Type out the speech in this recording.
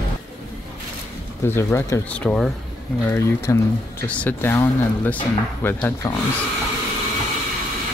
There's a record store where you can just sit down and listen with headphones.